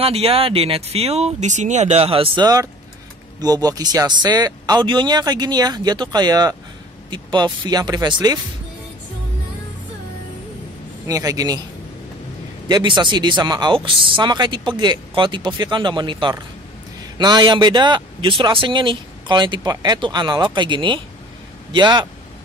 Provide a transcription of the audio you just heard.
Dia di Night View, di sini ada hazard, dua buah kisi AC, audionya kayak gini ya, dia tuh kayak tipe V yang pre-facelift. Ini kayak gini. Dia bisa CD sama aux, sama kayak tipe G. Kalau tipe V kan udah monitor. Nah, yang beda justru AC-nya nih. Kalau yang tipe E tuh analog kayak gini, dia